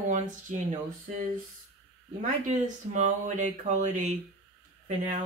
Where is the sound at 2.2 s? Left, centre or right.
Right.